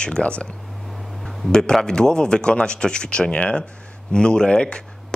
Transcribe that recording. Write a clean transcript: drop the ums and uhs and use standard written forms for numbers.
Się gazem. By prawidłowo wykonać to ćwiczenie, nurek